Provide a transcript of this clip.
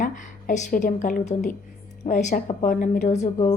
ఐశ్వర్యం కలుగుతుంది. వైశాఖ పౌర్ణమి రోజు గోవు.